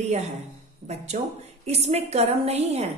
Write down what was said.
है। बच्चों, इसमें कर्म नहीं है।